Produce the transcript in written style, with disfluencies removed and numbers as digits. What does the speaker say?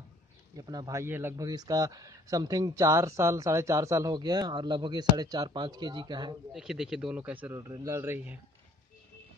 ये अपना भाई है, लगभग इसका समथिंग 4 साल 4.5 साल हो गया और लगभग ये 4.5-5 केजी का है। देखिए देखिए दोनों कैसे लड़ रही है।